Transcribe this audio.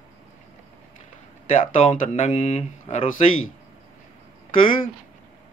តាក់ទងទៅនឹងរុស្ស៊ីគឺ។